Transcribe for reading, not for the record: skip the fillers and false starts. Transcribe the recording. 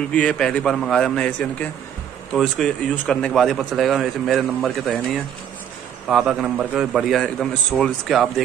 क्योंकि ये पहली बार मंगाया हमने एशियन के, तो इसको यूज़ करने के बाद ही पता चलेगा। वैसे मेरे नंबर के तो है नहीं है, पापा के नंबर के बढ़िया है एकदम। सोल इसके आप देख।